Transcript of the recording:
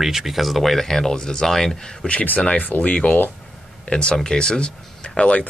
Reach because of the way the handle is designed, which keeps the knife legal in some cases. I like